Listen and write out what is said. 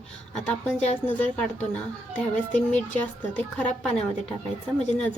आता आपण ज्यावेळेस नजर काढतो ना, त्यावेळेस ते मीठ जे असतं ते खराब पाण्यामध्ये टाकायचं, म्हणजे नजर.